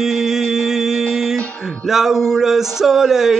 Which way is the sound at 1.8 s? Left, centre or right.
Centre.